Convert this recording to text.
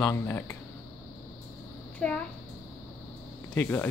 Long neck. Giraffe. Take that.